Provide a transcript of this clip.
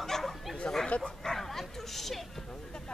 Il fait sa retraite?